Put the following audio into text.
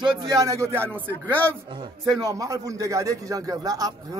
Jodi a nèg yo te anonse grèv, se nòmal pou n te gade kijan grèv la ap.